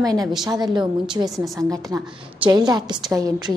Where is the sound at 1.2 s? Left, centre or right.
Centre.